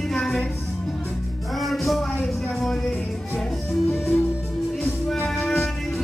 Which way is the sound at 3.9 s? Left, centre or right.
Left.